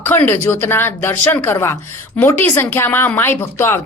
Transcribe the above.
અખંડ જ્યોતના દર્શન કરવા મોટી સંખ્યામાં માઈ ભક્તો આવતા.